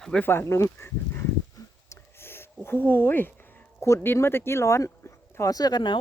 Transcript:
ไปฝากลุง โอ้โหย ขุดดินเมื่อตะกี้ร้อน ถอดเสื้อกันหนาว